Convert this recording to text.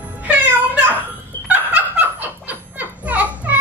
Hell no!